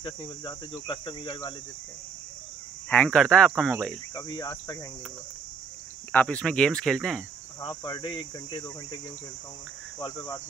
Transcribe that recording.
नहीं मिल जाते जो कस्टम UI वाले देते हैं। हैंग करता है आपका मोबाइल? कभी आज तक हैंग नहीं हुआ। आप इसमें गेम्स खेलते हैं? हाँ, पर डे 1 घंटे 2 घंटे गेम खेलता हूँ मैं, कॉल पे बात।